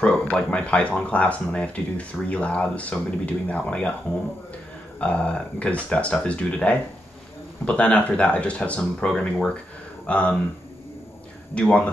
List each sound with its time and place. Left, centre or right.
0.3 s speech: left
5.0 s speech: left
11.5 s speech: centre